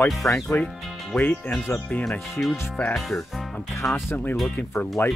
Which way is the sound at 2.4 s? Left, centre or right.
Centre.